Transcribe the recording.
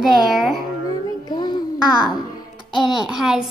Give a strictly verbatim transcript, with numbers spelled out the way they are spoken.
There. Um, and it has